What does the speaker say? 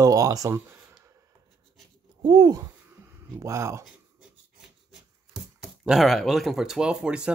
Awesome. Woo. Wow. All right, we're looking for 1247.